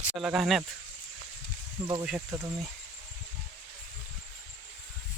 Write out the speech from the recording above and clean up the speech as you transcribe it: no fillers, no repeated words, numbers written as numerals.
चला घाण्यात बघू शकता तुम्ही.